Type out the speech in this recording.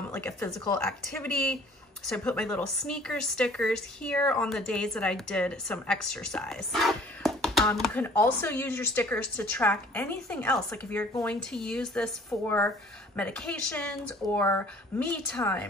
like a physical activity. So I put my little sneaker stickers here on the days that I did some exercise. You can also use your stickers to track anything else. Like if you're going to use this for medications or me time.